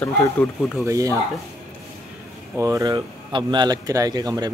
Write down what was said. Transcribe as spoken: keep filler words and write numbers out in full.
थोड़ी टूट फूट हो गई है यहाँ पे, और अब मैं अलग किराए के कमरे में।